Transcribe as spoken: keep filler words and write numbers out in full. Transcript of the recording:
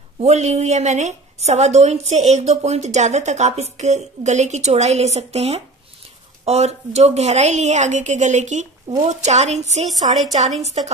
वो ली हुई है मैंने। सवा दो इंच से एक दो पॉइंट ज्यादा तक आप इसके गले की चौड़ाई ले सकते हैं। और जो गहराई ली है आगे के गले की वो चार इंच से साढ़े चार इंच तक।